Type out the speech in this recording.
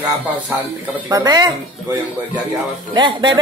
Apa santik apa segala Babe. Macam, goyang jari awas lu. Be, be, be.